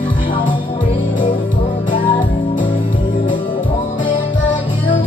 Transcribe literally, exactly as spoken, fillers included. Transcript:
I already forgotten any woman but you.